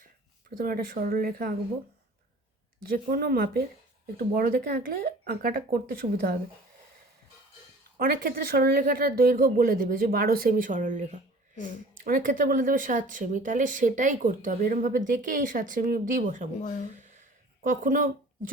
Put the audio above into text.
প্রথমে একটা সরলরেখা আঁকবো, যে কোনো মাপের, একটু বড় দেখে আঁকলে আঁকাটা করতে সুবিধা হবে। অনেক ক্ষেত্রে সরলরেখাটার দৈর্ঘ্য বলে দেবে যে 12 সেমি সরলরেখা, অনেক ক্ষেত্রে বলে দেবে 7 সেমি, তাহলে সেটাই করতে হবে। এরমভাবে দেখে এই 7 সেমি অবধিই বসাবো। কখনো।